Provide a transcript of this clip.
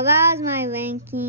That was my ranking.